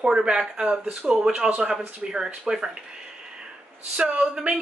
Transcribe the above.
Quarterback of the school, which also happens to be her ex-boyfriend. So the main